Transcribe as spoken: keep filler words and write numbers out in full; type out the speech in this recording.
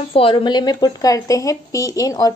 फॉर्मूले में पुट करते हैं पी इन और।